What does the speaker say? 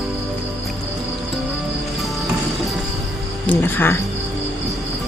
นี่นะคะ